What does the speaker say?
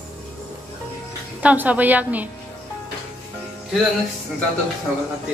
Tam sabo yakni.